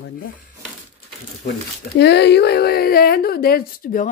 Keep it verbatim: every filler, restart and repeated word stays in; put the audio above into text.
건데? 버립시다. 예, 이거, 이거, 내 핸드, 내 명.